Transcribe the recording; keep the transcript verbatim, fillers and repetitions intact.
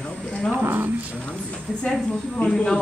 I know. Um, It's sad 'cause most people don't even know.